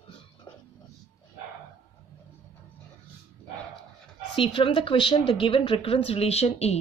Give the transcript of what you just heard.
See, from the question, the given recurrence relation